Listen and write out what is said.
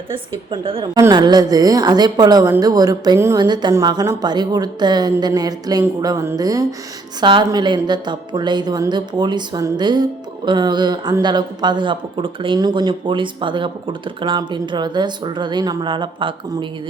Skip பண்ணுறது ரொம்ப நல்லது. அதே போல் வந்து ஒரு பெண் வந்து தன் மகனை பறி கொடுத்த இந்த நேரத்துலையும் கூட வந்து சார் மேலே எந்த தப்பு இல்லை, இது வந்து போலீஸ் வந்து அந்த அளவுக்கு பாதுகாப்பு கொடுக்கல, இன்னும் கொஞ்சம் போலீஸ் பாதுகாப்பு கொடுத்துருக்கலாம் அப்படின்றத சொல்கிறதையும் நம்மளால் பார்க்க முடியுது.